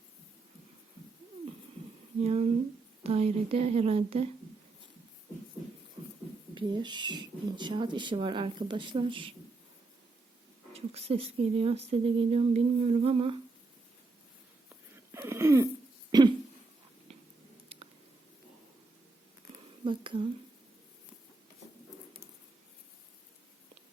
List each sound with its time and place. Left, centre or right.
2.2 s speech: right
6.0 s a sound: centre
6.5 s speech: centre
10.7 s speech: right
15.1 s throat clearing: centre
19.8 s a sound: centre